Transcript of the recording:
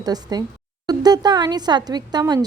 असते. शुद्धता आणि सात्विकता म्हणजे.